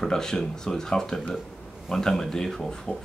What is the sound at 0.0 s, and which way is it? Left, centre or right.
Speech, centre.